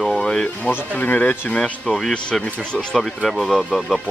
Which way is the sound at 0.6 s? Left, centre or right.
Left.